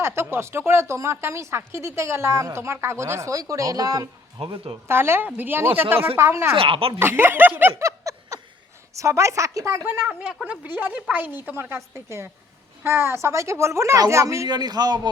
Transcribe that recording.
এত কষ্ট করে তোমাকে আমি সাক্ষী দিতে গেলাম, তোমার কাগজে সই করে এলাম। হবে তো। তাহলে বিরিয়ানিটা তো আমার পাও না। সে আবার ভিডিও করছে রে। সবাই সাক্ষী থাকবে না, আমি এখনো বিরিয়ানি পাইনি তোমার কাছ থেকে। হ্যাঁ, সবাইকে বলবো না যে আমি বিরিয়ানি খাওয়াবো।